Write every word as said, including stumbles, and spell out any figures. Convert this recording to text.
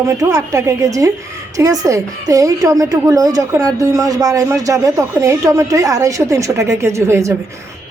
Tomato আট টাকা KG, ঠিক আছে? তো এই টমেটোগুলোই যখন আর দুই মাস বা আড়াই মাস যাবে, তখন এই টমেটোই আড়াইশো তিনশো টাকা কেজি হয়ে যাবে।